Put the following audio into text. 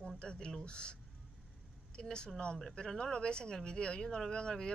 Puntas de luz. Tiene su nombre, pero no lo ves en el video. Yo no lo veo en el video.